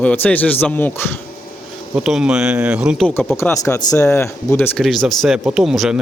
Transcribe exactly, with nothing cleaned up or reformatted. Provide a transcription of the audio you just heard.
Оцей же ж замок. Потім е, ґрунтовка, покраска, це буде, скоріш за все, потім уже.